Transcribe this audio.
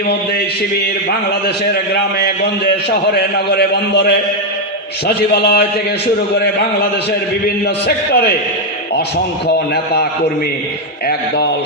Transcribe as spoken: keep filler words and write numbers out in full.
মধ্যে শিবির বাংলাদেশের গ্রামে গঞ্জে, শহরে, নগরে, বন্দরে, সচিবালয় থেকে শুরু করে বাংলাদেশের বিভিন্ন সেক্টরে অসংখ্য নেতা কর্মী একদল।